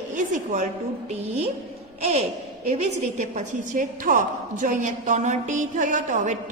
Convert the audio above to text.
Is equal to T A. એવી જ રીતે પછી છે થ. જો અહીંયા તનો ટી થયો તો હવે.